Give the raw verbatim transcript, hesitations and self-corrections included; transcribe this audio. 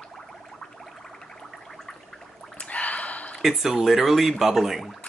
It's literally bubbling.